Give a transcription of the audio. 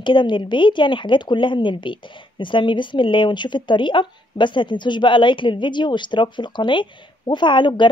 كده من البيت، يعني حاجات كلها من البيت. نسمي بسم الله ونشوف الطريقة، بس هتنسوش بقى لايك للفيديو واشتراك في القناة وفعلوا الجرس.